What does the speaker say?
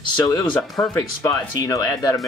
So it was a perfect spot to, you know, add that